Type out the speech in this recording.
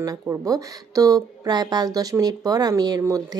করব। তো প্রায় 5-10 মিনিট পর আমি এর মধ্যে